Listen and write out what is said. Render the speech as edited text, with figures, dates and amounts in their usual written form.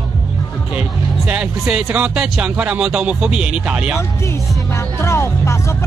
Ok. Secondo te c'è ancora molta omofobia in Italia? Moltissima, troppa, soprattutto.